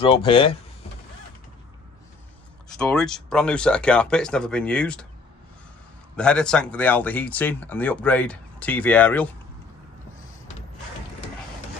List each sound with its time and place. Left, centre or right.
0.0 s speech: centre
2.8 s speech: centre
6.1 s speech: centre